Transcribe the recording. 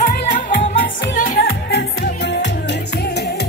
Hai la mama și la tata să mă cer.